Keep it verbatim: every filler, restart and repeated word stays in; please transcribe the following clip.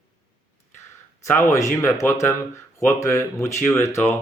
Całą zimę potem chłopy muciły to.